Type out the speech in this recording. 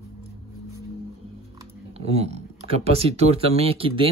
Um capacitor também aqui dentro.